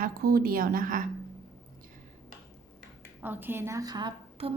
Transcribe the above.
คู่เดียวนะคะ โอเคนะคะเพื่อ